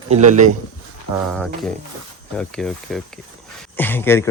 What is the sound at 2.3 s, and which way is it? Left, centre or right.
Speech, centre.